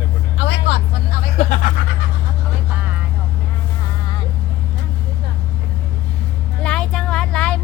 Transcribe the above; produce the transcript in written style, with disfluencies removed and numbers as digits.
เอาไว้ก่อนคนเอาไว้ก่อน เอาไว้ ป่าดอกนาลาน หลายจังหวัดหลาย